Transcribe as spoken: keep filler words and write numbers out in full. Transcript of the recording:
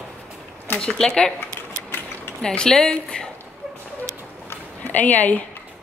Hij zit lekker. Hij is leuk. En jij?